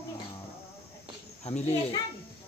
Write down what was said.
हामीले।